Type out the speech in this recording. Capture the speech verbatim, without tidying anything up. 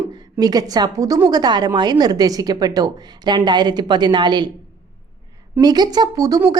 മികച്ച പുതുമുഖ താരമായി നിർദ്ദേശിക്കപ്പെട്ടു. രണ്ടായിരത്തി പതിനാലിൽ മികച്ച പുതുമുഖ.